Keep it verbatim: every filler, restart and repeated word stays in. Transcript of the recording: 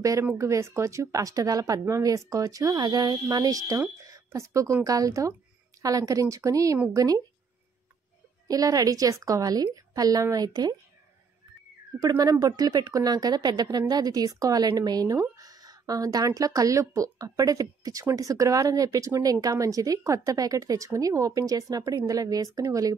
కుబేర ముగ్గు వేసుకోవచ్చు, అష్టదళ పద్మం వేసుకోవచ్చు, అదే మన ఇష్టం. పసుపు కుంకాలతో అలంకరించుకుని ఈ ముగ్గుని ఇలా రెడీ చేసుకోవాలి పళ్ళెం అయితే. ఇప్పుడు మనం బొట్లు పెట్టుకున్నాం కదా పెద్ద ప్రమిద, అది తీసుకోవాలండి మెయిన్. దాంట్లో కల్లుప్పు అప్పుడే తెప్పించుకుంటే, శుక్రవారం తెప్పించుకుంటే ఇంకా మంచిది. కొత్త ప్యాకెట్ తెచ్చుకుని ఓపెన్ చేసినప్పుడు ఇందులో వేసుకుని ఒలిగి.